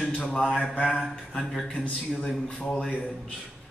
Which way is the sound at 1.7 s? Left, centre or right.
Left.